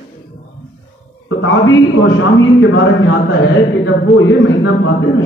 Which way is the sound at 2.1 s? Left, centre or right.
Left.